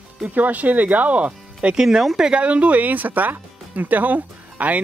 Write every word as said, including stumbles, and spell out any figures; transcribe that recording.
E o que eu achei legal, ó, é que não pegaram doença, tá? Então, ainda